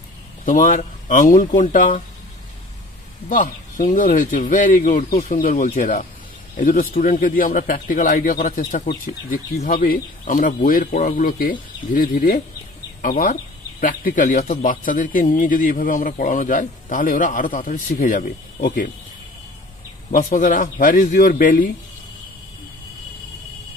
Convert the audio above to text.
তোমার আঙুল কোনটা? বাহ, সুন্দর হয়েছে, ভেরি গুড, খুব সুন্দর বলছে এরা। এই দুটো স্টুডেন্টকে দিয়ে আমরা প্র্যাকটিক্যাল আইডিয়া করার চেষ্টা করছি যে কিভাবে আমরা বইয়ের পড়াগুলোকে ধীরে ধীরে আবার প্র্যাকটিক্যালি, অর্থাৎ বাচ্চাদেরকে নিয়ে যদি এভাবে আমরা পড়ানো যায়, তাহলে ওরা আরো তাড়াতাড়ি শিখে যাবে। ওকে বাসপাতারা, where is your belly?